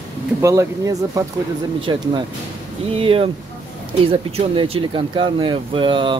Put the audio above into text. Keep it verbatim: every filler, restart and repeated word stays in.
К болоньезе подходит замечательно. И, и запеченные чили кон карне в.